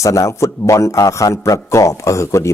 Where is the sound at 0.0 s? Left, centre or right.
Left.